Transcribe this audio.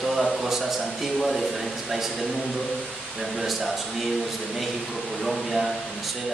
Todas cosas antiguas de diferentes países del mundo, por ejemplo de Estados Unidos, de México, Colombia, Venezuela.